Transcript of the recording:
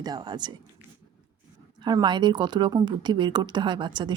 দেওয়া আছে। আর মায়েদের কত রকম বুদ্ধি বের করতে হয় বাচ্চাদের।